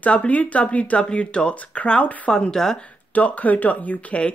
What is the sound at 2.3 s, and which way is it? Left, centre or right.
Speech, centre.